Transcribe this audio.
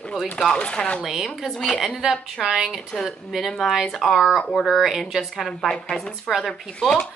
What we got was kind of lame because we ended up trying to minimize our order and just kind of buy presents for other people.